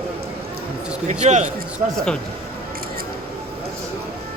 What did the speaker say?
తీసుకో.